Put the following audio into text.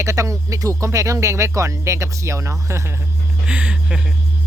ก็ต้องไม่ถูกก็แพ้ก็ต้องแดงไว้ก่อนแดงกับเขียวเนาะ